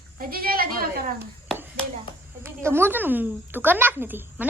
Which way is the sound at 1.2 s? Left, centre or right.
Centre.